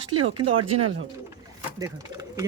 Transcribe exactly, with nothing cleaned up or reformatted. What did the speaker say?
Costly হোক কিন্তু original হোক। দেখুন, এই যে।